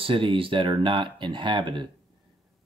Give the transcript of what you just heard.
Cities that are not inhabited.